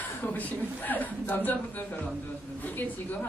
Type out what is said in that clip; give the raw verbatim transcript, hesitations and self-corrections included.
보시면 남자분들은 별로 안 좋아하시는데 이게 지금 한.